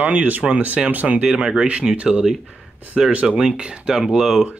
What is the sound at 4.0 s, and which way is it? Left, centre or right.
Speech, centre.